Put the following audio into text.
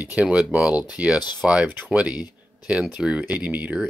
Kenwood model TS520 10 through 80 meter